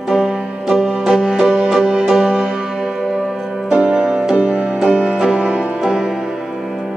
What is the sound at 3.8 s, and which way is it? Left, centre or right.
Music, centre.